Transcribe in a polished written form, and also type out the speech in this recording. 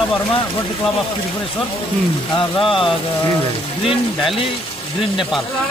क्लबहरूमा rotary club of Tripureshwar raw green valley green Nepal.